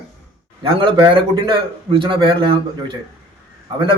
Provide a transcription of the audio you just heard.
ഞങ്ങൾ പേരക്കുട്ടിന്റെ വിളിച്ചണ പേരല്ല ഞാൻ ചോദിച്ചത്. അവന്റെ.